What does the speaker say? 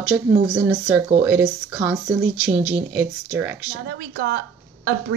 Object moves in a circle, it is constantly changing its direction. Now that we got a